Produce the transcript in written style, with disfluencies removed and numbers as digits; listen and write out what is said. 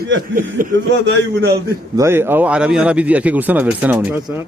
Rıdvan dayı bunaldı. Dayı, o Arabin yana bir erkek vursana, versene onu. Ben sana.